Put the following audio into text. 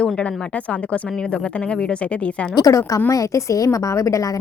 ఉంటాడు అనమాట. సో అందుకోసం నేను దొంగతనంగా వీడియోస్ అయితే తీశాను. ఇక్కడ ఒక అమ్మాయి అయితే సేమ్ మా బాబాయ్ బిడ్డ లాగానే.